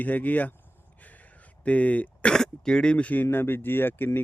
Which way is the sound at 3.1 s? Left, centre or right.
Left.